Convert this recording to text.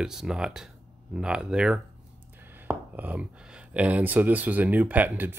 It's not there. And so this was a new patented